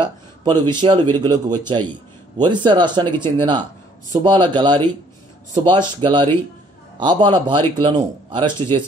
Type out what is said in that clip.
పలు విషయాలు వెలుగులోకి వచ్చాయి. ఒరిస్సా రాష్ట్రానికి చెందిన సుబాల గలారి, సుభాష్ గలారి, ఆబాల బారిక్లను అరెస్టు చేసి.